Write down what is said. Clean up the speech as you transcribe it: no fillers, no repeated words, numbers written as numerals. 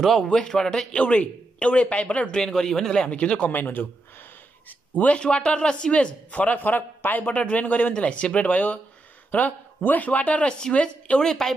र waste water चाहिँ एउटै पाइपबाट drain गरियो भने त्यसलाई हामी के भन्छ? कम्बाइन भन्छौँ। वेस्ट वाटर र सिवेज फरक फरक पाइपबाट ड्रेन गऱ्यो भने त्यसलाई सेपरेट भयो र वेस्ट वाटर र सिवेज एउटै पाइप।